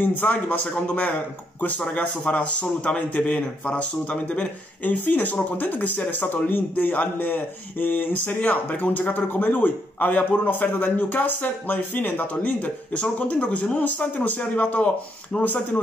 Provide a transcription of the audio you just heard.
Inzaghi, ma secondo me questo ragazzo farà assolutamente bene, farà assolutamente bene. E infine sono contento che sia restato in Serie A, perché un giocatore come lui aveva pure un'offerta dal Newcastle, ma infine è andato all'Inter e sono contento così, nonostante non sia arrivato, nonostante non